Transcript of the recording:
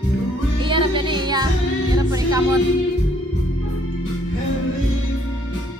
Iya ra ni iya. Iya ra pa ni kamot.